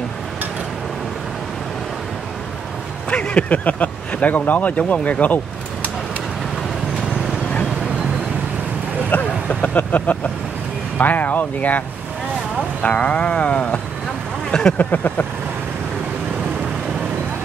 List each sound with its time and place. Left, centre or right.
3.1 s speech: left
9.1 s vehicle: left
11.0 s speech: left; by 14.8 s centre
14.8 s speech: left